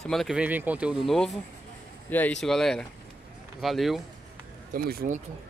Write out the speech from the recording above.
Semana que vem vem conteúdo novo. E é isso, galera. Valeu. Tamo junto.